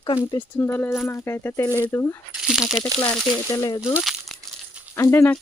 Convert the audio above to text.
కనిపిస్తుందో లేదో నాకైతే తెలియదు, నాకైతే క్లారిటీ అయితే లేదు. అంటే నాకు.